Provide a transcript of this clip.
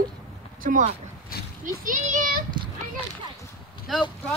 Tomorrow. We see you next time. Nope.